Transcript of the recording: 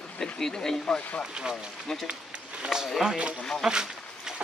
ទឹកពីអីមកចុះ។